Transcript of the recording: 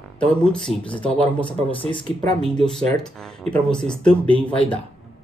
Então é muito simples. Então agora eu vou mostrar para vocês que para mim deu certo e para vocês também vai dar.